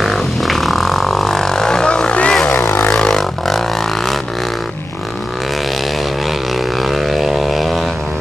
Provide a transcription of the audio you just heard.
Bravo, Agustín.